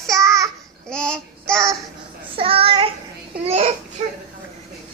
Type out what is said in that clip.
Little, sir, little.